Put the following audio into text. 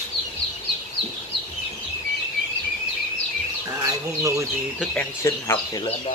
Ai muốn nuôi thì thức ăn sinh học thì lên đó.